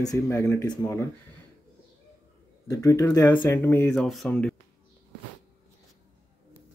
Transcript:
See, magnet is smaller. The tweeter they have sent me is of some.